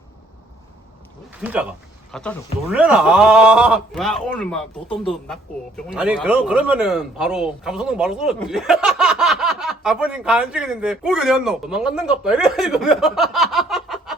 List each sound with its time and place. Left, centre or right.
1.4 s speech: centre